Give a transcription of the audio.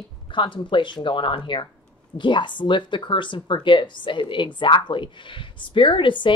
Contemplation going on here. Yes, lift the curse and forgives. Exactly. Spirit is saying